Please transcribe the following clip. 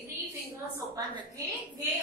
Three fingers open रखेंगे।